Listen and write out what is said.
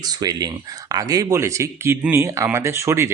Swelling. আগেই বলেছি, kidney আমাদের শরীরে।